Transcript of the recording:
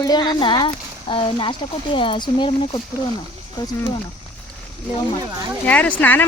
ಅಣ್ಣನ ನಾಷ್ಟ ಕೊಟ್ಟು ಸುಮೇರ್ ಮನೆ ಕೊಟ್ಬಿಡು ಅನ್ನು, ಕಳ್ಸ್ಬಿಡು ಅನ್ನು. ಯಾರು ಸ್ನಾನ.